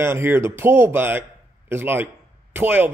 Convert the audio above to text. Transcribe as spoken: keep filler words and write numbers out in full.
Down here, the pullback is like twelve.